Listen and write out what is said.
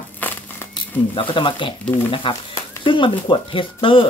เราก็จะมาแกะดูนะครับ ซึ่งมันเป็นขวด tester